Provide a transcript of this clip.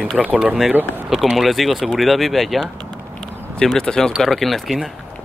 Pintura color negro. So, como les digo, seguridad vive allá. Siempre estaciona su carro aquí en la esquina.